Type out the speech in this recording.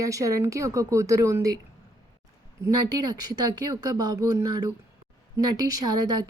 శరణ్కి ఒక కూతురు ఉంది. నటి రక్షితకి ఒక బాబు ఉన్నాడు. నటి శారదకి.